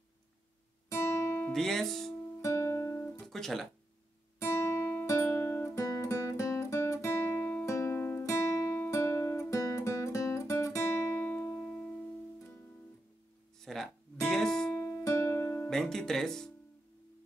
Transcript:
10, escúchala. Será 10, 23.